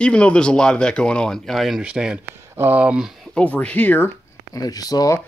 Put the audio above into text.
Even though there's a lot of that going on, I understand. Over here, as you saw,